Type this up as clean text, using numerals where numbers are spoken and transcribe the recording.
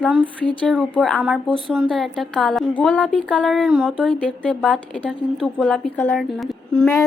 ফ্রিজের উপর আমার পছন্দের একটা কালার, গোলাপি কালারের মতোই দেখতে, বাট এটা কিন্তু গোলাপি কালার না।